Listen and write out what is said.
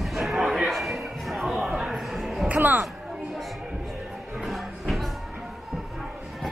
Come on.